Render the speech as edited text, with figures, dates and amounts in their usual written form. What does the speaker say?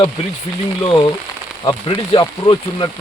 Bridge ఫిల్లింగ్లో ఆ bridge approach ఉన్నట్టు.